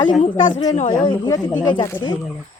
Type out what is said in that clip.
খালি মুখটা ধরে নয়, ওই ভিড়ের দিকে যাচ্ছে।